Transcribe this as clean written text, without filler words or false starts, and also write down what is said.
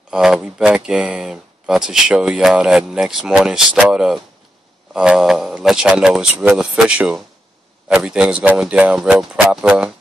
We back in, about to show y'all that next morning startup. Let y'all know it's real official. Everything is going down real proper.